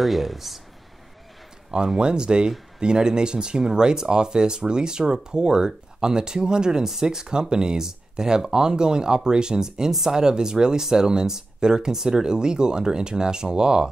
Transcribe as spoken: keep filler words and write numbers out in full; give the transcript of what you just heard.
Areas. On Wednesday, the United Nations Human Rights Office released a report on the two hundred six companies that have ongoing operations inside of Israeli settlements that are considered illegal under international law.